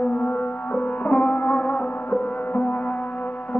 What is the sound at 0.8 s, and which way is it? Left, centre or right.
Music, left.